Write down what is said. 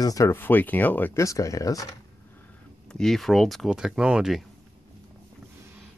Hasn't started flaking out like this guy has. Yay for old school technology.